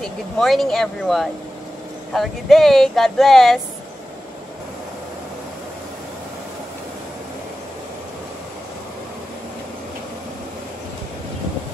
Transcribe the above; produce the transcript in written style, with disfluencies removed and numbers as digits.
Good morning, everyone. Have a good day. God bless.